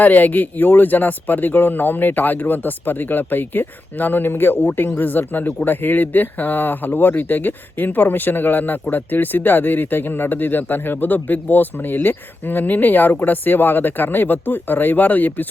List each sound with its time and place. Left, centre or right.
0.0 s speech: left